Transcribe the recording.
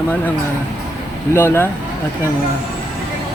Naman ang lola at ang